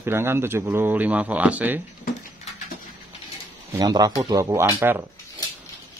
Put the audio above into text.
Bilang kan 75 volt AC dengan trafo 20 ampere.